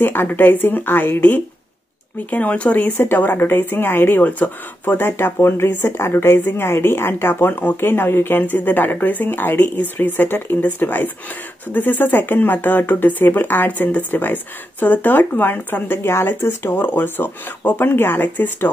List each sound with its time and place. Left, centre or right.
0.0 s a woman's voice: left